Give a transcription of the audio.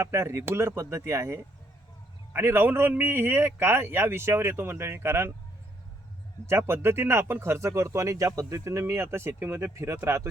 आपल्या रेग्युलर पद्धती आहे. आणि राहून राहून मी हे का या विषयावर येतो मंडळी, कारण ज्या पद्धतीनं आपण खर्च करतो आणि ज्या पद्धतीनं मी आता शेतीमध्ये फिरत राहतो.